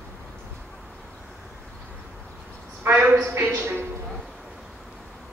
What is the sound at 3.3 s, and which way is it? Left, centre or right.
Speech, right.